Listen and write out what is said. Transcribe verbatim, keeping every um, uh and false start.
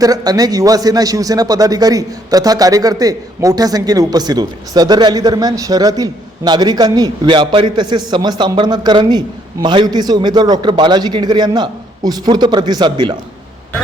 तर अनेक युवासेना, शिवसेना पदाधिकारी तथा कार्यकर्ते मोठ्या संख्येने उपस्थित होते. सदर रॅली दरम्यान शहरातील नागरिकांनी, व्यापारी तसेच समस्त अंबरनाथकरांनी महायुतीचे उमेदवार डॉक्टर बालाजी किणीकर यांना उत्स्फूर्त प्रतिसाद दिला.